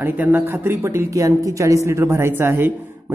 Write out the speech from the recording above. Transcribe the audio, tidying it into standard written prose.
आणि त्यांना खात्री पटेल की आणखी 40 लिटर भरायचं आहे.